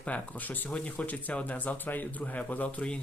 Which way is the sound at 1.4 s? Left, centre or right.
Left.